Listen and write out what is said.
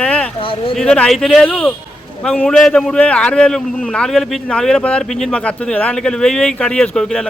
నీతో అయితే లేదు మాకు 3000 అయితే 3000, 6000, 4000 పింఛన్, 4016 పింఛన్ మాకు వస్తుంది కదా, అందుకని 1000 1000 కట్ చేసుకో కిలో.